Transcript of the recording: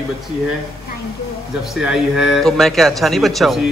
बच्ची है, जब से आई है। तो मैं क्या अच्छा नहीं बच्चा हूँ?